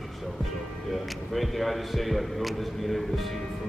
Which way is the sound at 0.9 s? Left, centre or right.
Centre.